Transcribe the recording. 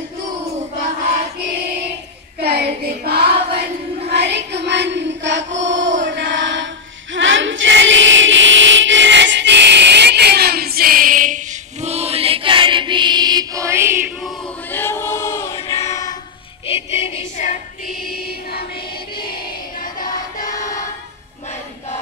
तू बहा के कर दे पावन हर एक मन का कोना। हम चले नेक रास्ते पे हमसे भूल कर भी कोई भूल होना। इतनी शक्ति हमें देना दाता, मन का।